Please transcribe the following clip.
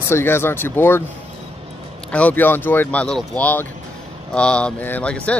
So you guys aren't too bored. I hope y'all enjoyed my little vlog. And like I said,